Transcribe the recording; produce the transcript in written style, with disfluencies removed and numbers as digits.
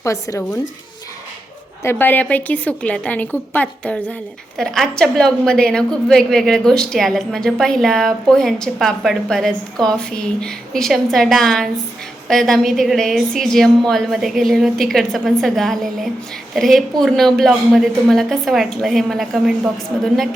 पसरवून. तर बऱ्यापैकी सुकल्यात आणि खूप पातळ झाल्यात. तर आजच्या ब्लॉगमध्ये ना खूप वेगवेगळ्या गोष्टी आल्यात. म्हणजे पहिला पोह्यांचे पापड, परत कॉफी, निशमचा डान्स, परत आम्ही तिकडे CGM मॉलमध्ये गेलेलो, तिकडचं पण सगळं आलेलं आहे. तर हे पूर्ण ब्लॉगमध्ये तुम्हाला कसं वाटलं हे मला कमेंट बॉक्समधून नक्की.